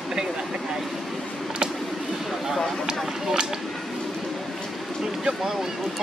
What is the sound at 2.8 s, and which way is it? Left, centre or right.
Speech, right.